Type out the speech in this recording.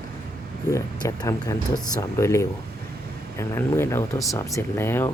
เพื่อจะทำการทดสอบโดยเร็ว ดังนั้นเมื่อเราทดสอบเสร็จแล้ว